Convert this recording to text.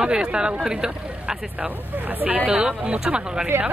Que está el agujerito, has estado así todo mucho más organizado.